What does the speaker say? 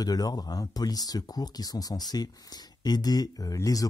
De l'ordre, hein, police secours, qui sont censés aider les